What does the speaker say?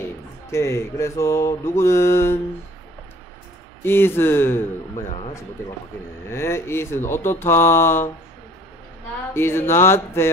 오케이. 그래서 누구는 is, 엄마야, 제멋대로 막 바뀌네. Is는 어떻다? Is not.